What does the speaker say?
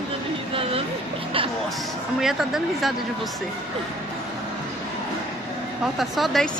Nossa, a mulher tá dando risada de você. Falta só 10.